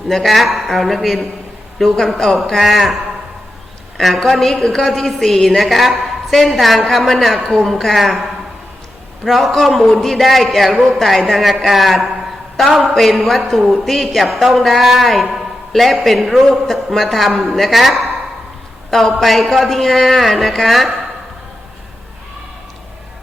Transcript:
นะคะ เอานักเรียนดูคำตอบค่ะ ข้อนี้คือข้อที่ 4 นะคะ เส้นทางคมนาคมค่ะ เพราะข้อมูลที่ได้จากรูปถ่ายทางอากาศ ต้องเป็นวัตถุที่จับต้องได้ และเป็นรูปมาธรรมนะคะ ต่อไปข้อที่ 5 นะคะ